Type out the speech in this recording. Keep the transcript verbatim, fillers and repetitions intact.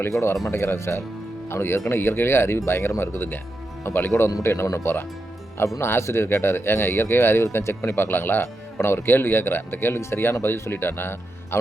பள்ளிக்கூடம் வரமாட்டேங்கிறான் சார். அவனுக்கு ஏற்கனவே இயற்கையிலேயே அறிவு பயங்கரமாக இருக்குதுங்க. அவன் பள்ளிக்கூடம் வந்து மட்டும் என்ன பண்ண போகிறான் அப்படின்னு ஆசிரியர் கேட்டார். ஏங்க, இயற்கையாகவே அறிவு இருக்கான்னு செக் பண்ணி பார்க்கலாங்களா? இப்போ நான் ஒரு கேள்வி கேட்குறேன், அந்த கேள்விக்கு சரியான பதில் சொல்லிட்டான்னா.